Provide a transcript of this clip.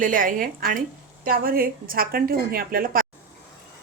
आहे आणि त्यावर हे झाकण ठेवून हे आपल्याला.